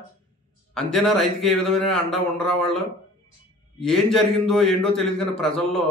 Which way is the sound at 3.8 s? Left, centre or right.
Centre.